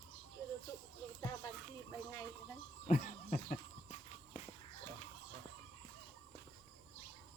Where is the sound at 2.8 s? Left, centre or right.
Left.